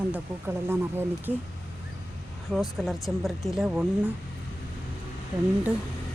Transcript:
அந்த பூக்கள் எல்லாம் நிறைய நிற்கி. Rose colour செம்பருத்தியில் 1 2.